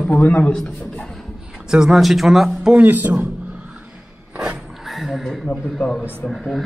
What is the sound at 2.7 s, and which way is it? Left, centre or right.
Speech, right.